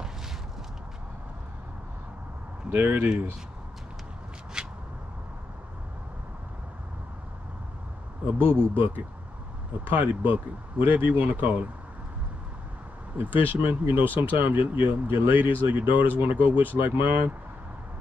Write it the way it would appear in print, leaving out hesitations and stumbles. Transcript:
There it is. A boo-boo bucket, a potty bucket, whatever you want to call it. And fishermen, you know, sometimes your ladies or your daughters want to go with you like mine.